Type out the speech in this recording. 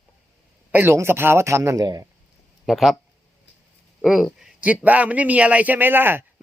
ไปหลงสภาวธรรมนั่นแหละ นะครับ จิตว่างมันไม่มีอะไรใช่ไหมล่ะ